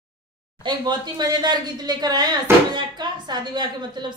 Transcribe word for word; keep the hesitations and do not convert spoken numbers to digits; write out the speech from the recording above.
एक बहुत ही मजेदार गीत लेकर आए हैं, हंसी मजाक का, शादी ब्याह के मतलब।